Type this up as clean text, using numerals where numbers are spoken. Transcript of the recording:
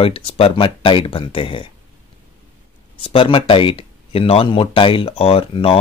स्पर्मेटाइड बनते हैं। स्पर्मेटाइड ये नॉन मोटाइल और नॉन